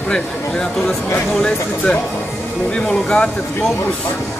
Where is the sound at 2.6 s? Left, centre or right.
Centre.